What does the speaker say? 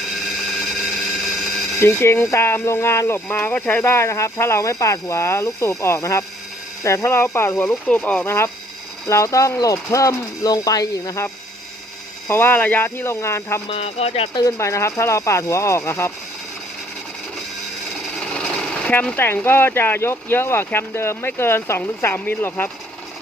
จริงๆตามโรงงานหลบมาก็ใช้ได้นะครับ ถ้าเราไม่ปาดหัวลูกสูบออกนะครับ แต่ถ้าเราปาดหัวลูกสูบออกนะครับ เราต้องหลบเพิ่มลงไปอีกนะครับ เพราะว่าระยะที่โรงงานทำมาก็จะตื้นไปนะครับ ถ้าเราปาดหัวออกนะครับ แคมแต่งก็จะยกเยอะกว่าแคมเดิมไม่เกิน 2-3 มิลหรอกครับ